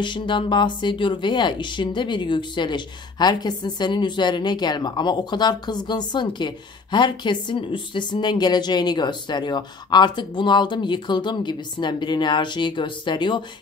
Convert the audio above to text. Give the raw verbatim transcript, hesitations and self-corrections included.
İşinden bahsediyor veya işinde bir yükseliş. Herkesin senin üzerine gelme ama o kadar kızgınsın ki herkesin üstesinden geleceğini gösteriyor. Artık bunaldım, yıkıldım gibisinden bir enerjiyi gösteriyor.